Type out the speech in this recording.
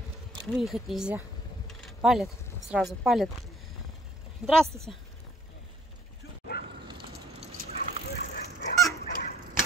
Выехать нельзя. Палят, сразу палят. Здравствуйте.